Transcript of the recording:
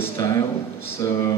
Style. So.